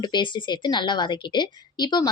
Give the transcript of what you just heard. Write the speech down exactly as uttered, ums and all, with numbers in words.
Paste சேர்த்து நல்லா வதக்கிட்டு இப்போ.